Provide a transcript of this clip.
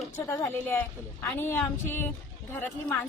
स्वच्छता झालेली आहे आणि आमची घरातली माणसं.